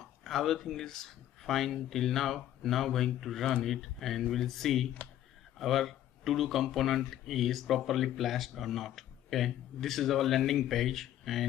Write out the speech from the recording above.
Everything is fine till now. Now going to run it and we'll see our ToDo component is properly placed or not. Okay, this is our landing page and